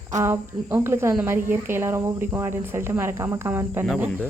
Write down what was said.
உங்களுக்கு அந்த மாதிரி இயற்கையெல்லாம் ரொம்ப பிடிக்கும் அப்படின்னு சொல்லிட்டு மறக்காமல் கமெண்ட் பண்ணுங்கள்.